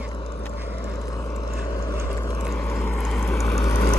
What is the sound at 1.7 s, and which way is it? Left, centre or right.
Vehicle, centre.